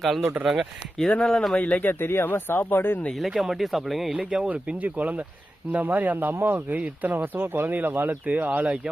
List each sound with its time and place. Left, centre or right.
0.4 s speech: centre
1.1 s speech: centre; by 3.1 s left
3.2 s speech: centre
4.1 s speech: centre